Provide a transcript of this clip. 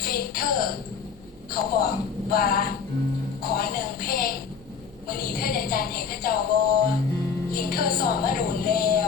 เฟซเธอ เขาบอกว่า ขอหนึ่งเพลง มื้อนี้เธอจะจัดให้เขาเจ้าบ่ เห็นเธอซ้อมมาโดนแล้ว